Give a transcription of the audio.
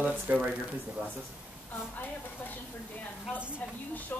Let's go right here, please, in the glasses. I have a question for Dan. Have you shown